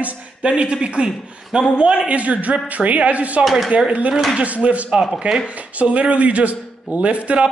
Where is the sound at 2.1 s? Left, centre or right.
Right.